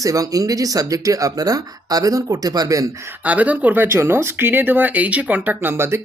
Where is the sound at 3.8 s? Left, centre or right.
Right.